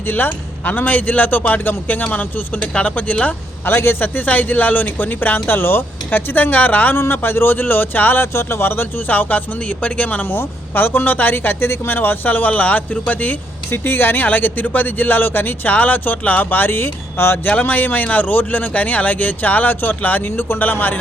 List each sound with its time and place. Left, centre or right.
0.1 s speech: left
3.7 s a man's voice: left
4.0 s speech: left
6.9 s a man's voice: left
8.2 s speech: left
10.2 s speech: left
13.7 s speech: left
17.4 s speech: left